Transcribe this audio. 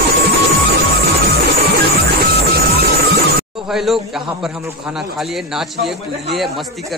तो भाई लोग यहाँ पर हम लोग खाना खा लिए, नाच लिए, कूद लिए, मस्ती कर।